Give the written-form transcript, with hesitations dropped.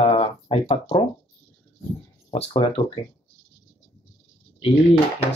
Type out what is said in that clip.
iPad Pro, вот с клавиатуркой. И